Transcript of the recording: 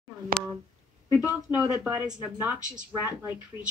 Come on, Mom. We both know that Bud is an obnoxious rat-like creature.